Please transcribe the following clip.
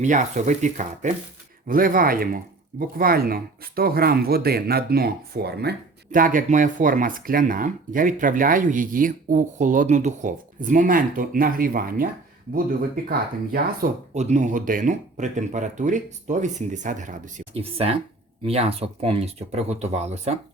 М'ясо випікати. Вливаємо буквально 100 грам води на дно форми. Так як моя форма скляна, я відправляю її у холодну духовку. З моменту нагрівання буду випікати м'ясо 1 годину при температурі 180 градусів. І все, м'ясо повністю приготувалося.